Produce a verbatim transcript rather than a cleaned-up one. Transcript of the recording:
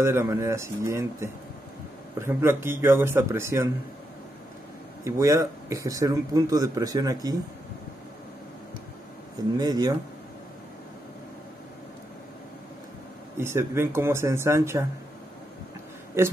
De la manera siguiente. Por ejemplo, aquí yo hago esta presión y voy a ejercer un punto de presión aquí en medio y se ven cómo se ensancha. Es